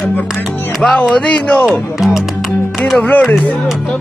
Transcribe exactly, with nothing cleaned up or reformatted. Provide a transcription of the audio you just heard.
Vamos, Dino. Dino Flores.